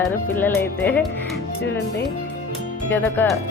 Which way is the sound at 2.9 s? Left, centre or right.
Centre.